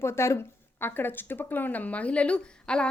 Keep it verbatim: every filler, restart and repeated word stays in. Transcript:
పోతారు. అక్కడ చుట్టుపక్కల ఉన్న మహిళలు అలా.